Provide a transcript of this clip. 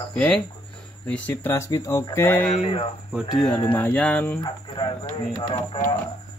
Oke, receive transmit oke, body ya lumayan. Nah, ini.